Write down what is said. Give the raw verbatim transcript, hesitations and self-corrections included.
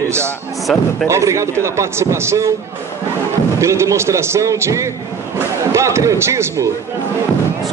Santa Terezinha. Obrigado pela participação, pela demonstração de patriotismo.